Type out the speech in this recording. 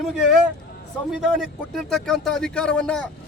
ನಿಮಗೆ ಸಂವಿಧಾನಕ್ಕೆ ಕೊಟ್ಟಿರ್ತಕ್ಕಂಥ ಅಧಿಕಾರವನ್ನ.